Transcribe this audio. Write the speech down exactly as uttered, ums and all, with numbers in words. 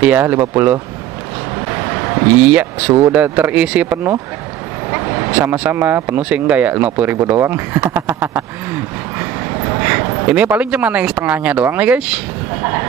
Iya, lima puluh. Iya, sudah terisi penuh. Sama-sama, penuh sih enggak ya, lima puluh ribu doang. Ini paling cuma naik setengahnya doang nih guys.